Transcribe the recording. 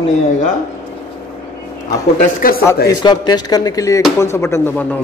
नहीं आएगा, आपको टेस्ट कर सकता है। इसको आप टेस्ट करने के लिए कौन सा बटन दबाना होगा?